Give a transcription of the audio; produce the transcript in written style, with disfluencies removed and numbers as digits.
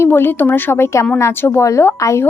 বলি, তোমরা সবাই কেমন আছো বলো? I hope.